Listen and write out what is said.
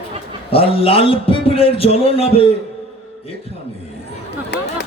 আর লাল পিঁপড়ের জ্বলন হবে এখানে।